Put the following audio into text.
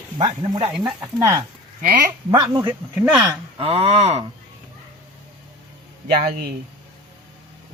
Mak kena muda enak kena. He? Mak mu kena. Oh. Jari.